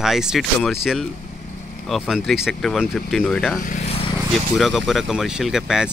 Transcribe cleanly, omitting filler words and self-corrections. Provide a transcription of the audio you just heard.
High street commercial of Antariksh sector 150 Noida. ये पूरा का पूरा कमर्शियल का पैच।